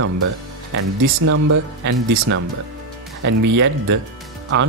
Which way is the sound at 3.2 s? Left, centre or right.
Right.